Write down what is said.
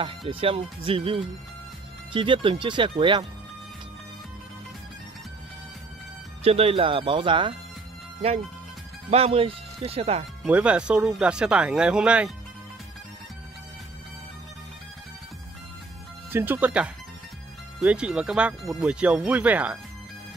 Để xem review chi tiết từng chiếc xe của em. Trên đây là báo giá nhanh 30 chiếc xe tải mới về showroom Đạt Xe Tải ngày hôm nay. Xin chúc tất cả quý anh chị và các bác một buổi chiều vui vẻ.